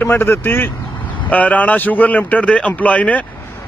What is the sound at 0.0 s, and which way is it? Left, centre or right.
A man's voice, left.